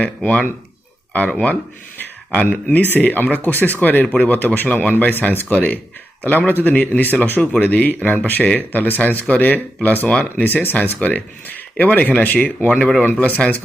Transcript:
One আর one, আর নিচে আমরা cosec স্কোয়ারের পরিবর্তে বসালাম one by sine square A. তাহলে আমরা যদি নিচে লসাগু করে দিই ডান পাশে, তাহলে sine square A plus one, নিচে সাইন স্কোয়ার এ। এবার এখানে আসি, one divide one plus sine.